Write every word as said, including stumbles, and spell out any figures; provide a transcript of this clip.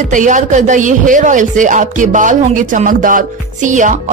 तैयार करदा ये हेयर ऑयल से आपके बाल होंगे चमकदार, सिया।